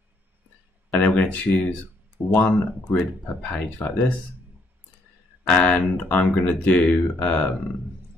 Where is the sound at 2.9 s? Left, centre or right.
Left.